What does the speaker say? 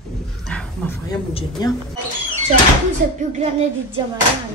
Ma fai a Mugenia? Cioè, tu sei più grande di zia Marianna.